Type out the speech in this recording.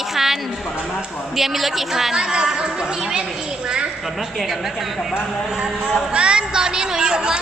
คัน เดียมีรถกี่คัน เดี๋ยวผมมีเว้นอีกนะ ก่อนแม่แกกันแม่แกจะกลับบ้านแล้ว บ้านตอนนี้หนูอยู่บ้าน